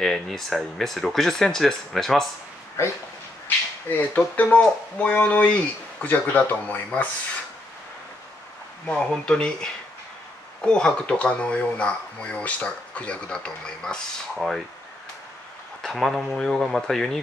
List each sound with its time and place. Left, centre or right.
0.0 s speech: centre
2.8 s speech: left
3.4 s speech: left
8.8 s speech: centre
15.8 s speech: centre